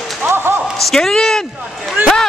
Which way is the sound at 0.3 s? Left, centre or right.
Right.